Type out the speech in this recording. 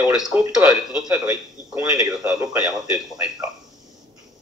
俺スコープとかレッドドットサイトが一個もないんだけどさ、どっかに余ってるとこないですか？